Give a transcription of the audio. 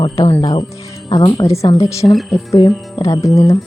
നോട്ടം ഉണ്ടാവും. അപ്പം ഒരു സംരക്ഷണം എപ്പോഴും റബ്ബിൽ നിന്നും.